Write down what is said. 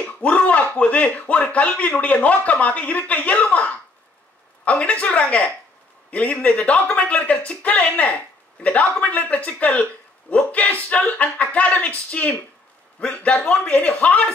உருவாக்குவது ஒரு கல்வியினுடைய நோக்கமாக இருக்க இயலுமா? அவங்க என்ன சொல்றாங்க? இந்த டாக்குமெண்ட்ல இருக்கிற சிக்கல் என்ன? இந்த டாக்குமெண்ட்ல இருக்கிற சிக்கல், vocational and academic stream there won't be any hard.